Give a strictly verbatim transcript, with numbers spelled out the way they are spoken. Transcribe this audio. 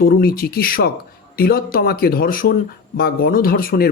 তরুণী চিকিৎসক তিলোত্তমাকে ধর্ষণ বা গণধর্ষণের।